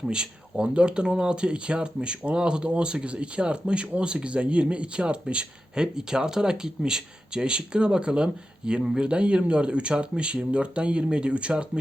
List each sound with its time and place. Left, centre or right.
0.0 s speech: centre